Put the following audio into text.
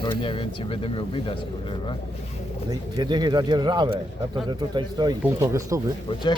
To nie wiem, czy będę miał wydać, kurwa. No i dwie dychy za dzierżawę, za to, że tutaj stoi. Półtorej stówy. Poczekaj.